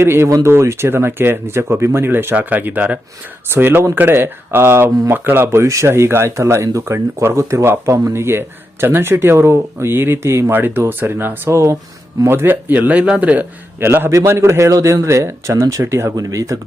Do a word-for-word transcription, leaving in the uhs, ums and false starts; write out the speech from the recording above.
ಈ ಒಂದು ವಿಚ್ಛೇದನಕ್ಕೆ ನಿಜಕ್ಕೂ ಅಭಿಮಾನಿಗಳೇ ಶಾಕ್ ಆಗಿದ್ದಾರೆ. ಸೊ ಎಲ್ಲ ಒಂದ್ ಕಡೆ ಆ, ಮಕ್ಕಳ ಭವಿಷ್ಯ ಹೀಗಾಯ್ತಲ್ಲ ಎಂದು ಕಣ್ ಕೊರಗುತ್ತಿರುವ ಅಪ್ಪ ಅಮ್ಮನಿಗೆ ಚಂದನ್ ಶೆಟ್ಟಿ ಅವರು ಈ ರೀತಿ ಮಾಡಿದ್ದು ಸರಿನಾ? ಸೊ ಮದುವೆ ಎಲ್ಲ ಇಲ್ಲ ಅಂದ್ರೆ ಎಲ್ಲ ಅಭಿಮಾನಿಗಳು ಹೇಳೋದೇಂದ್ರೆ ಚಂದನ್ ಶೆಟ್ಟಿ ಹಾಗೂ ನಿವೇದಿತಾ.